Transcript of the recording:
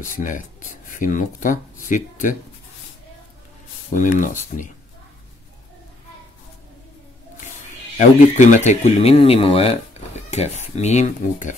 سينات في النقطة 6 وميم ناقص 2. أوجد قيمتي كل من ميم وكاف، ميم وكاف.